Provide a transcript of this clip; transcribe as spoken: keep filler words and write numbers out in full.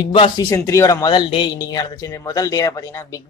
Bigg Boss season த்ரீயோட முதல் டே இன்னைக்கு நடந்துச்சு. இந்த முதல் டேல பார்த்தீங்கன்னா பிக்.